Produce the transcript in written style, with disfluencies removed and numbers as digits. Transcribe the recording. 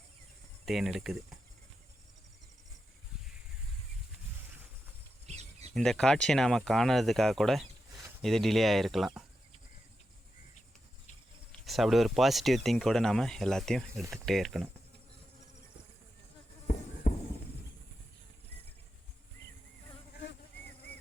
தேன் எடுக்குது. இந்த காட்சியை நாம் காணுறதுக்காக கூட இது டிலே ஆகிருக்கலாம். ஸோ அப்படி ஒரு பாசிட்டிவ் திங்கோடு நாம் எல்லாத்தையும் எடுத்துக்கிட்டே இருக்கணும்.